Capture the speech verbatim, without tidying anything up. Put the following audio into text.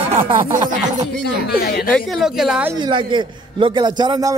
Es que lo que la Angie, la que, lo que la Chara andaba.